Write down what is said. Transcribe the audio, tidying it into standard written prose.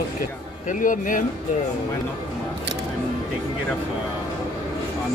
Okay. Tell your name. Manoj Kumar. I'm taking care of on.